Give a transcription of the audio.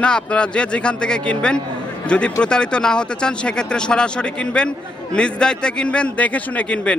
না। আপনারা যে যেখান থেকে কিনবেন, যদি প্রতারিত না হতে চান সেক্ষেত্রে সরাসরি কিনবেন, নিজ দায়িত্বে কিনবেন, দেখে শুনে কিনবেন।